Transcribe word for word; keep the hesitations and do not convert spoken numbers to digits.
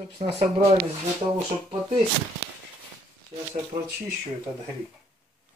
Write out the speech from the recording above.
Собственно, собрались для того, чтобы потестить. Сейчас я прочищу этот гриб.